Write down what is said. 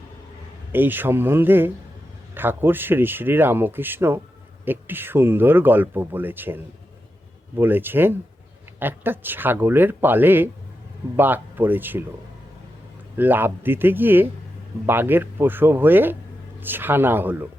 এই সম্বন্ধে ঠাকুর শ্রী শ্রী রামকৃষ্ণ একটি সুন্দর গল্প বলেছেন। বলেছেন, একটা ছাগলের পালে বাঘ পড়েছিল। লাফ দিতে গিয়ে বাঘের প্রসব হয়ে ছানা হলো।